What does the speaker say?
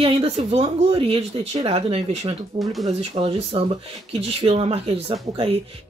E ainda se vangloria de ter tirado, né, o investimento público das escolas de samba que desfilam na Marquês de Sapucaí,